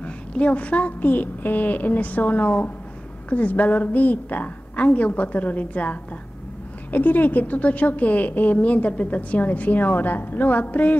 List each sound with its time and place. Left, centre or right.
0.3 s a woman's voice: left